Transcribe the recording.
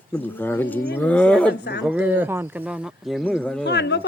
มันสิฆ่ากันทิ้งเบิดเขาไป ฮ้อนกันเนาะ เจมือเขาเลย ฮ้อนบ่